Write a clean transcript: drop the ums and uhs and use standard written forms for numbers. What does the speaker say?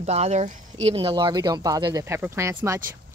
Bother, even the larvae don't bother the pepper plants much.